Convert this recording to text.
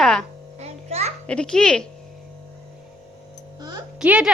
এটা কি? কি এটা?